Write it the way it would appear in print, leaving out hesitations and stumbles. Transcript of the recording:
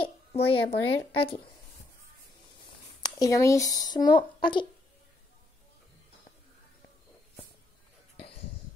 Voy a poner aquí. Y lo mismo aquí.